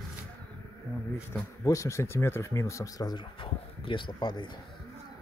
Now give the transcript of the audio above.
Вон, видите, там 8 сантиметров минусом сразу же. Фу, кресло падает.